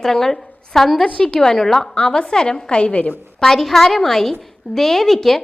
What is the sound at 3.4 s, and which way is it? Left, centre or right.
A woman's voice, centre.